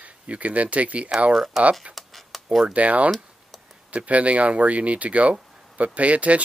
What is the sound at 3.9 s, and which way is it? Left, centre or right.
Speech, right.